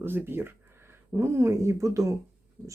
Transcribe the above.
Збір. Ну і буду.